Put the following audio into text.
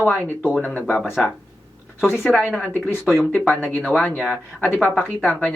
Ito ng nagbabasa. So sisirain ng Antikristo yung tipan na ginawa niya at ipapakita ang kanyang